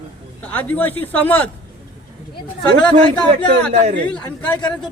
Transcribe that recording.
तर आदिवासी समाज सगळा कायदा आपल्या हातात घेईल आणि काय करायचं.